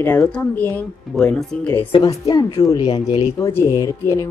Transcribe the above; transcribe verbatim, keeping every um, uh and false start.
Generado también buenos ingresos. Sebastián Rulli y Angelique Boyer tienen